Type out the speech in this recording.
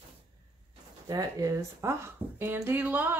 That is, oh, Andy Love.